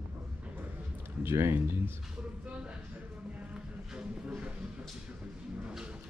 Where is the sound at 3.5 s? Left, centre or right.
Right.